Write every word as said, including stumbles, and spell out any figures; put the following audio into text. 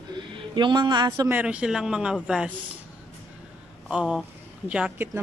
Yung mga aso, meron silang mga vest. Oh, jacket na.